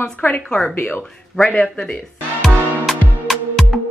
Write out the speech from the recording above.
Credit card bill right after this.